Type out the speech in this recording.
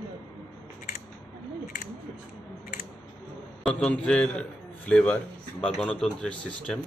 গণতন্ত্রের ফ্লেভার বা গণতন্ত্রের সিস্টেম।